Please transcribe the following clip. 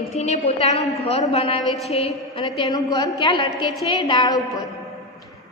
ગૂંથીને પોતાનું ઘર બનાવે છે અને તેનું ઘર ક્યાં લટકે છે? ડાળ ઉપર.